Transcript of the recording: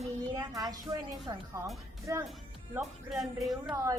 นี้นะคะช่วยในส่วนของเรื่องลบเลือนริ้วรอย